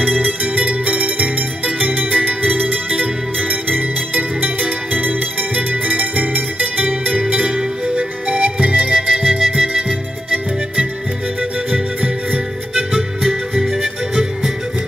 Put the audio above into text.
(no speech)